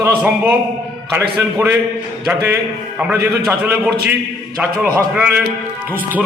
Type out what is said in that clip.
সম্ভব কালেকশন করে, যাতে আমরা যেহেতু চাঁচলে করছি, চাঁচল হসপিটালের দুস্থ।